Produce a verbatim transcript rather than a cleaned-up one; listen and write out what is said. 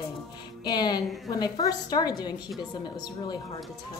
And when they first started doing Cubism, it was really hard to tell.